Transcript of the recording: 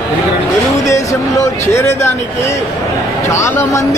తెలుగుదేశంలో చేరేదానికి చాలా మంది.